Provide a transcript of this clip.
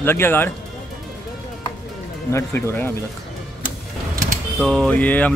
लग गया गार्ड, नट फिट हो रहा है अभी तक। तो ये हम।